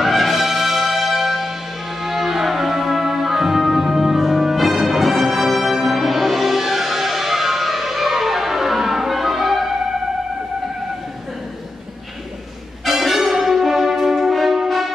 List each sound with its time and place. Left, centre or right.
0.0 s music: centre
12.8 s music: centre